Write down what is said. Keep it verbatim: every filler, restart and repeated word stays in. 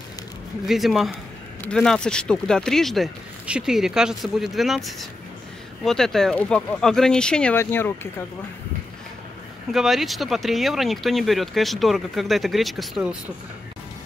Видимо, двенадцать штук. Да, трижды четыре. Кажется, будет двенадцать. Вот это ограничение в одни руки как бы. Говорит, что по три евро никто не берет. Конечно, дорого, когда эта гречка стоила столько.